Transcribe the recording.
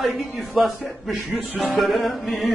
Saygı iflas etmiş yüzsüz töremi.